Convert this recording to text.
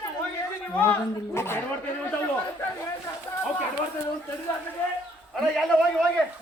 ಹೋಗಂಗಿಲ್ಲ. ಅಣ್ಣ, ಎಲ್ಲ ಹೋಗಿ ಹೋಗಿ.